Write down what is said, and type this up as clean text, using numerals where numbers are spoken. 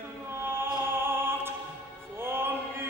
Nacht vom